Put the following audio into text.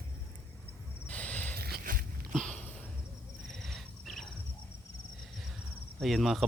Ayan mga.